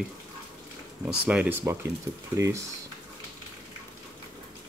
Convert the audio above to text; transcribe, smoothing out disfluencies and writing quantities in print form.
I'm going to slide this back into place.